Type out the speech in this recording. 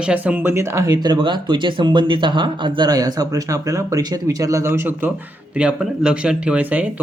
कशा संबंधित आहे? तर बघा, त्वचे संबंधित हा आजार आहे. असा प्रश्न आपल्याला परीक्षेत विचारला जाऊ शकतो, तरी आपण लक्षात ठेवायचा आहे. तो.